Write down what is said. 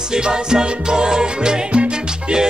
Si vas al pobre.